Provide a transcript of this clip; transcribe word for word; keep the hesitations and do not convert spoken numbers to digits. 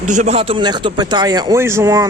Дуже багато мене хто питає: "Ой, Жуан,